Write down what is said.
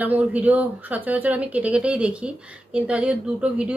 ওর video সচরাচর আমি কেটে কেটেই দেখি, কিন্তু আজকে দুটো ভিডিও।